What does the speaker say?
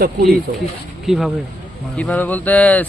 কিভাবে? কিভাবে বলতে,